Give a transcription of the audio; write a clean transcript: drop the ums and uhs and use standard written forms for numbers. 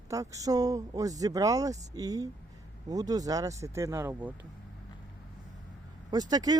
Так що ось зібралась і буду зараз йти на роботу. Ось такий.